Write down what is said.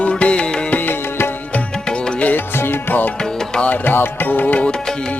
উড়ে হয়েছি ভবহারা পথি।